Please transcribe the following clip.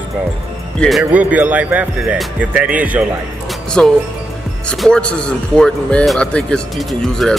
Balling. Yeah. And there will be a life after that, if that is your life. So, sports is important, man. I think you can use it as